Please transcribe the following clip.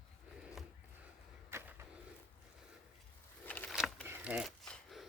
Evet.